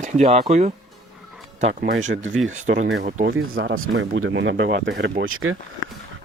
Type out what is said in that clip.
Дякую. Так, майже дві сторони готові. Зараз ми будемо набивати грибочки.